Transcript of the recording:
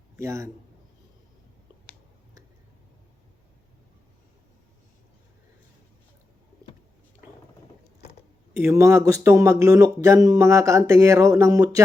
Yan. Yung mga gustong maglunok dyan mga kaantingero ng mutya.